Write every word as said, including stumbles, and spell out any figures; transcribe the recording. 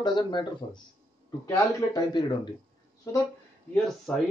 Doesn't matter for us to calculate time period only. So that here sine.